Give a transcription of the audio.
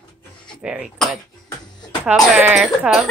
Very good. Cover, cover.